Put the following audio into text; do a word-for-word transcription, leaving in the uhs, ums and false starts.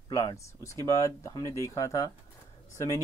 Plants. उसके बाद हमने देखा था।